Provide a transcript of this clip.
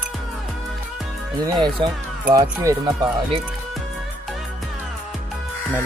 ഇതിനുശേഷം ബാക്കി വരുന്ന പാല്.